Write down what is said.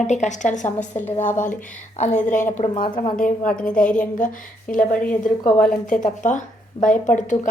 కష్టాలు సమస్యలు రావాలి. అలా ఎదురైనప్పుడు మాత్రం అంటే వాటిని ధైర్యంగా నిలబడి ఎదుర్కోవాలి అంతే తప్ప భయపడుతూ.